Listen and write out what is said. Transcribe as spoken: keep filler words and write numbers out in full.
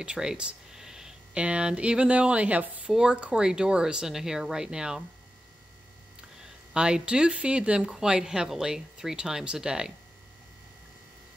Nitrates. And even though I have four Corydoras in here right now, I do feed them quite heavily three times a day.